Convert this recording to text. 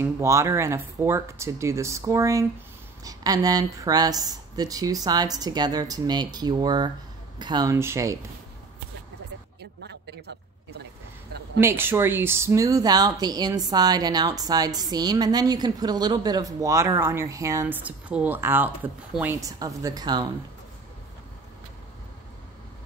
Water and a fork to do the scoring, and then press the two sides together to make your cone shape. Make sure you smooth out the inside and outside seam, and then you can put a little bit of water on your hands to pull out the point of the cone.